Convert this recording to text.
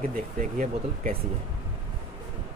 के देखते हैं कि यह बोतल कैसी है।